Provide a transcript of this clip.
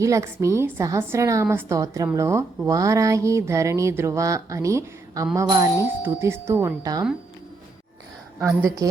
శ్రీలక్ష్మి సహస్రనామ స్తోత్రంలో వారాహి ధరణి ధ్రువ అని అమ్మవారిని స్తుతిస్తూ ఉంటాం. అందుకే.